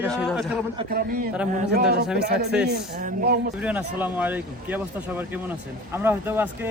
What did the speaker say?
সেই দরজা। তারা মনে হচ্ছে দরজা আমি সাকসেস। আসসালামু আলাইকুম, কি অবস্থা সবার, কেমন আছেন? আমরা হয়তো আজকে।